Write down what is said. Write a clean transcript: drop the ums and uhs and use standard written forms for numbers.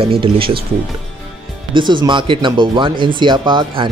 Yummy delicious food. This is market number 1 in Siapak, and